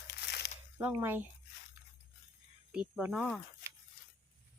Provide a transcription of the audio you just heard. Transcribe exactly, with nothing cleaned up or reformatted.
ลองไหม ติดบ่นอ